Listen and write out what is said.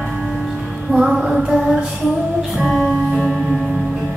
我的青春。